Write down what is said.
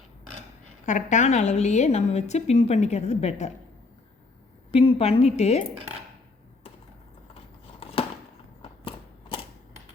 கரெக்டான அளவுலேயே நம்ம வச்சு பின் பண்ணிக்கிறது பெட்டர். பின் பண்ணிவிட்டு.